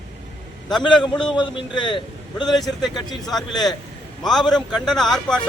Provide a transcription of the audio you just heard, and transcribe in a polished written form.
தமிழகம் முழுவதும் இன்று விடுதலை சிறுத்தை கட்சியின் சார்பிலே மாபெரும் கண்டன ஆர்ப்பாட்டம்.